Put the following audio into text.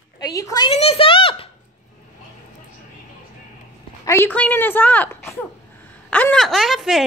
Are you cleaning this up? Are you cleaning this up? I'm not laughing.